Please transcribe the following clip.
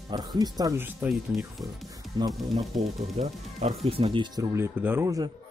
Архыз также стоит у них на полках, да. Архыз на 10 рублей подороже.